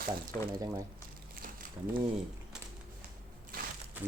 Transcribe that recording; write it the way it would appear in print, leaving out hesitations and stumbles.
ตั้งโชว์หน่อยจังหน่อย ก็มี